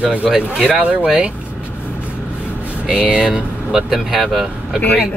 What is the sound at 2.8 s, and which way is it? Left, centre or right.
Speech, centre.